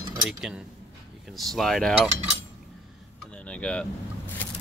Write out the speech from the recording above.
You can slide out, and then I got